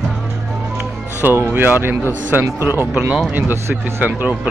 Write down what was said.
So we are in the center of Brno, in the city center of